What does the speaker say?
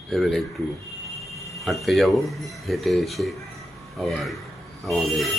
এবারে একটু হাঁটতে যাব, হেঁটে এসে আবার আমাদের।